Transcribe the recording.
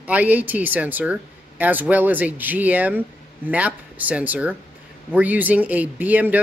IAT sensor, as well as a GM map sensor. We're using a BMW